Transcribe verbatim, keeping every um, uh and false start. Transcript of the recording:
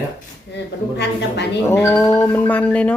เออปลาดุกพันกับปลานี่ โอ้มันมันเลยเนาะ.